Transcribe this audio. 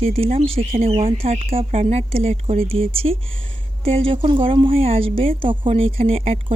দিলাম, সেখানে 1/3 কাপ রান্নার তেল অ্যাড করে দিয়েছি। তেল যখন গরম হয়ে আসবে তখন এখানে অ্যাড করে